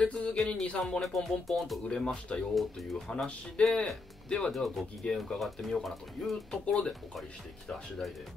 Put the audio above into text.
立て続けに2、3本ね、ポンポンポンと売れましたよという話で、ではではご機嫌伺ってみようかなというところでお借りしてきた次第で。